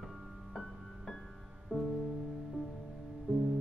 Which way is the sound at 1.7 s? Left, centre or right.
Right.